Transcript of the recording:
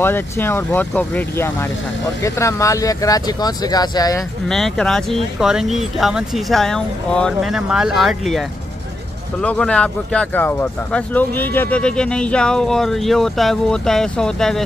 बहुत अच्छे हैं और बहुत कोऑपरेट किया हमारे साथ। और कितना माल लिया? कराची कौन से जगह से आए हैं? मैं कराची कोरंगी 51 सी से आया हूँ और मैंने माल 8 लिया है। तो लोगों ने आपको क्या कहा हुआ था? बस लोग यही कहते थे कि नहीं जाओ और ये होता है वो होता है, ऐसा होता है।